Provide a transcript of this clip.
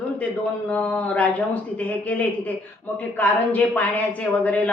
ते दोन राजहंस तिथे हे केले. तिथे मोठे कारंजे पाण्याचे वगैरे.